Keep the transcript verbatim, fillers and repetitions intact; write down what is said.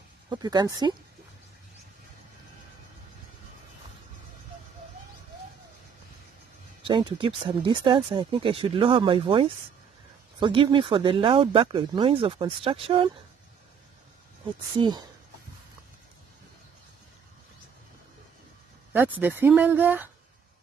Hope you can see. Trying to keep some distance. I think I should lower my voice. Forgive me for the loud background noise of construction. Let's see. That's the female there.